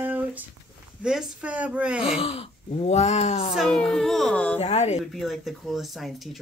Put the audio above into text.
Out this fabric. Wow. So cool. That would be like the coolest science teacher.